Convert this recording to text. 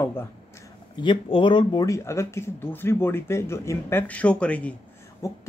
होगा। ये overall body अगर किसी दूसरी बॉडी पे जो इम्पैक्ट शो करेगी वो।